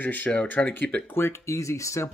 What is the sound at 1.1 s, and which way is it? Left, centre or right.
Speech, left.